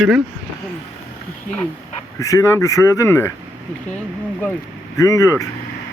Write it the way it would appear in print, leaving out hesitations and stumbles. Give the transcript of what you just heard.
Senin? Hüseyin. Hüseyin amca soyadın ne? Hüseyin Güngör. Güngör.